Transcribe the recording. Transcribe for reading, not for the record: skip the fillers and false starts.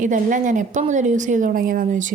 ഇതെല്ലാം ഞാൻ എപ്പം മുതൽ യൂസ് ചെയ്ത് തുടങ്ങിയതാണെന്ന് വെച്ച്.